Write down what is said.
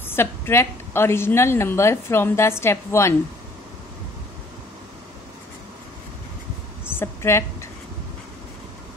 Subtract original number from the step 1. Subtract.